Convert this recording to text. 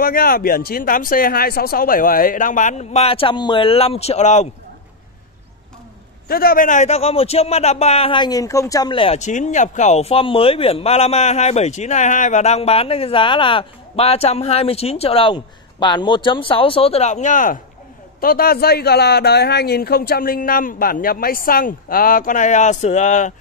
Bác nhá, biển 98C26677 đang bán 315 triệu đồng. Tiếp theo bên này ta có một chiếc Mazda 3 2009 nhập khẩu form mới biển Panama 27922 và đang bán cái giá là 329 triệu đồng. Bản 1.6 số tự động nhá. Toyota JGL đời 2005 bản nhập máy xăng. Con này sửa.